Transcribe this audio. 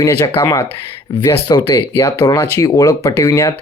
कामात व्यस्त होते. या तरुणाची ओळख पटविण्यात.